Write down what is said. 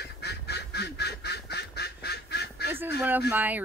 This is one of my